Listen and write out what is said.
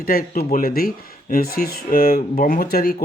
এটা একটু বলে দিই। ব্রহ্মচারী।